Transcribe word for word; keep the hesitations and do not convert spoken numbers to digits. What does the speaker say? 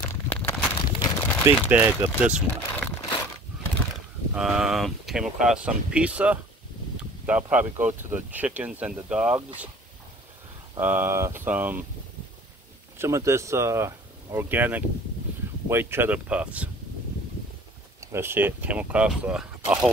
Big bag of this one. Um, came across some pizza. That'll probably go to the chickens and the dogs. Uh, some, some of this, uh, organic white cheddar puffs. Let's see, it came across a, a whole.